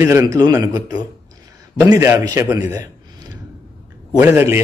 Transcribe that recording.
ಹೇಳಿದ್ರಂತಲೂ ನನಗೆ ಗೊತ್ತು. ಬಂದಿದೆ, ಆ ವಿಷಯ ಬಂದಿದೆ. ಒಳ್ಳೆಯದಾಗಲಿ.